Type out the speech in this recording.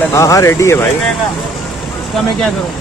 हाँ हाँ रेडी है भाई। इसका मैं क्या करूँ?